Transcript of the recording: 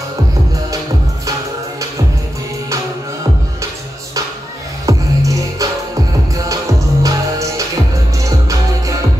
Gotta get going, gotta go away. Gotta be alright, gotta.